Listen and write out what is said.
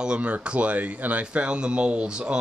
Polymer clay, and I found the molds